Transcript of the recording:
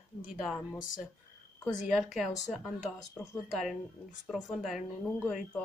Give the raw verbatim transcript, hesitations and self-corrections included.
di Deimos. Così Arceus andò a sprofondare, sprofondare in un lungo riposo.